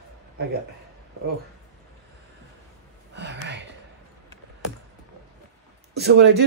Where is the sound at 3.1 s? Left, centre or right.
Right.